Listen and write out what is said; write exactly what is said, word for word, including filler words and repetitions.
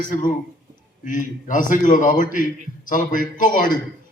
చేసిండ్రు ఈ యాసంగిలో కాబట్టి చాలా ఎక్కువ వాడింది.